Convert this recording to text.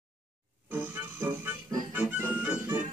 (no speech)